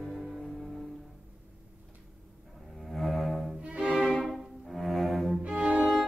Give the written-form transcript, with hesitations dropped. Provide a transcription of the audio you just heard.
(no speech)